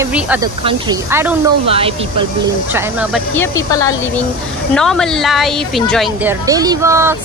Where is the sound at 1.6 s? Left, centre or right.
Centre.